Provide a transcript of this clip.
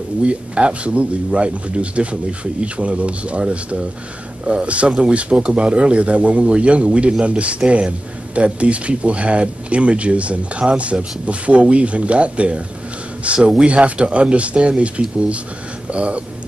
We absolutely write and produce differently for each one of those artists. Something we spoke about earlier, that when we were younger, we didn't understand that these people had images and concepts before we even got there. So we have to understand these people's